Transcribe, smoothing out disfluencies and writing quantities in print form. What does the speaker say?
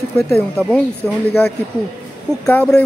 51, tá bom? Vocês vão ligar aqui pro Cabra e